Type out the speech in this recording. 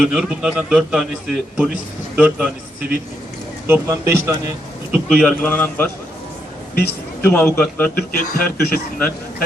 Bunlardan 4 tanesi polis, 4 tanesi sivil. Toplam 5 tane tutuklu yargılanan var. Biz tüm avukatlar Türkiye'nin her köşesinden, her